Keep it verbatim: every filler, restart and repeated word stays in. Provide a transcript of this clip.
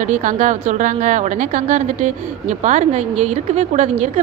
அப்படியே கங்கா சொல்கிறாங்க. உடனே கங்கா இருந்துட்டு, இங்கே பாருங்க, இங்கே இருக்கவே கூடாது, இங்கே இருக்க.